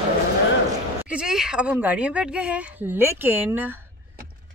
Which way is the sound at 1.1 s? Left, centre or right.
Centre.